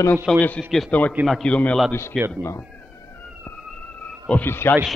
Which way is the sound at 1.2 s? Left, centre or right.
Right.